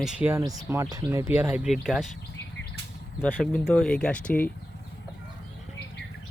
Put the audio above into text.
Asian smart Napier hybrid ঘাস। দর্শকবৃন্দ, এই গাছটি।